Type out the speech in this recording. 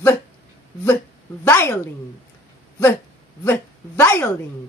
V, V, violin. V, V, violin.